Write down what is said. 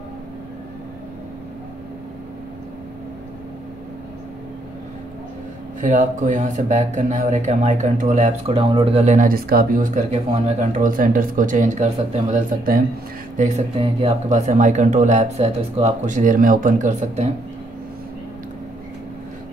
फिर आपको यहाँ से बैक करना है और एक MI control apps को डाउनलोड कर लेना है, जिसका आप यूज़ करके फ़ोन में कंट्रोल सेंटर्स को चेंज कर सकते हैं, बदल सकते हैं। देख सकते हैं कि आपके पास MI control apps है तो इसको आप कुछ ही देर में ओपन कर सकते हैं।